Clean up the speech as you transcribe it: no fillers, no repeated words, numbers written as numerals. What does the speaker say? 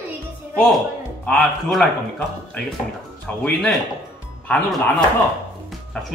아, 그걸로 할 겁니까? 알겠습니다. 자, 오이는 반으로 나눠서, 자,